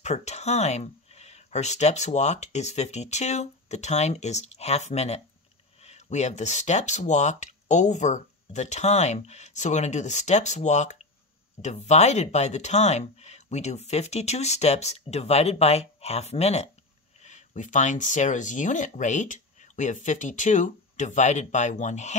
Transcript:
Per time. Her steps walked is 52. The time is half minute. We have the steps walked over the time. So we're going to do the steps walked divided by the time. We do 52 steps divided by half minute. We find Sarah's unit rate. We have 52 divided by 1/2.